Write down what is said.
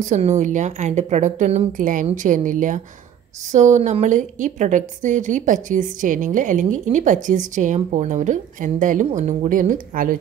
ഒന്നുമില്ല and product ഒന്നും claim ചെയ്യുന്നില്ല. സോ നമ്മൾ ഈ പ്രൊഡക്ട്സ് റീപർച്ചേസ് ചെയ്യണമെങ്കിൽ അല്ലെങ്കിൽ ഇനി പർച്ചേസ് ചെയ്യാൻ പോണവർ എന്തായാലും ഒന്നും കൂടി ഒന്ന് ആലോചിച്ച്.